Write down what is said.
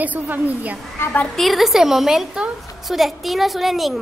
De su familia. A partir de ese momento, su destino es un enigma.